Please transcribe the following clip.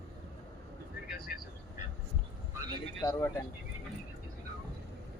Lalit Karwa tank.